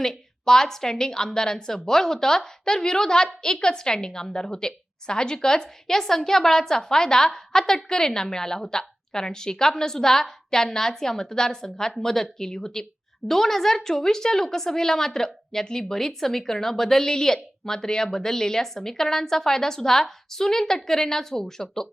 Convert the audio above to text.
5 standing आमदारांचं बळ होतं, तर विरोधात एकच स्टँडिंग आमदार होते. साहजिकच या संख्याबळाचा फायदा हा तटकरेंना मिळाला होता, कारण शेकापनं सुद्धा त्यांनाच या मतदारसंघात मदत केली होती. 2024च्या लोकसभेला मात्र यातली बरीच समीकरणं बदललेली आहेत. मात्र या बदललेल्या समीकरणांचा फायदा सुद्धा सुनील तटकरेंनाच होऊ शकतो.